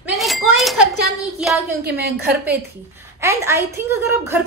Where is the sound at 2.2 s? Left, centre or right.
Centre.